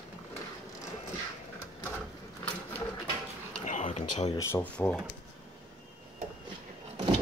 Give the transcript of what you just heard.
Oh, I can tell you're so full.